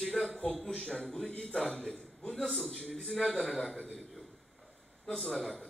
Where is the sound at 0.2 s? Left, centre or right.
Right.